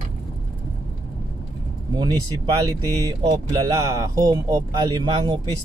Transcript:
Municipality of Lala, home of Alimango.